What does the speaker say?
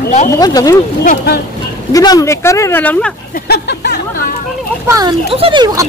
Bukod lagi. Gilang, karir na lang na. Upan. Unsa na yung